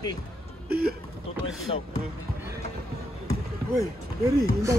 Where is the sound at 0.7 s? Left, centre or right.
Right.